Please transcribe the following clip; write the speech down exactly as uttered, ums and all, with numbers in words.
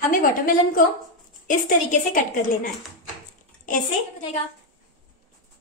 हमें वाटरमेलन को इस तरीके से कट कर लेना है, ऐसे हो जाएगा।